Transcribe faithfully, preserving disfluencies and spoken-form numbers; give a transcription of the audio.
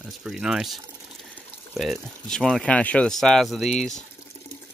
That's pretty nice. But just wanna kinda show the size of these.